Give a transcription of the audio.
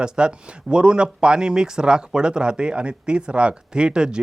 असतात. वरून पाणी मिक्स राख पडत राहते आणि तीच राख थेट.